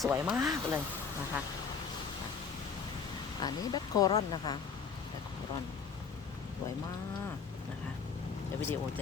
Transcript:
สวยมากเลยนะคะ อันนี้ Black Coral นะคะ Black Coral สวยมากนะคะเดี๋ยววิดีโอจะ